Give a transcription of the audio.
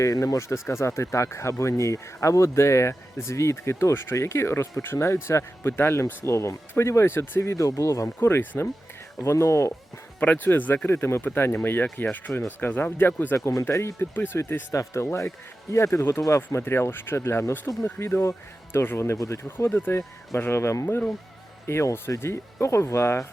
Не можете сказати так або ні, або де, звідки тощо, які розпочинаються питальним словом. Сподіваюся, це відео було вам корисним. Воно працює з закритими питаннями, як я щойно сказав. Дякую за коментарі, підписуйтесь, ставте лайк. Я підготував матеріал ще для наступних відео, тож вони будуть виходити. Бажаю вам миру і on se dit au revoir.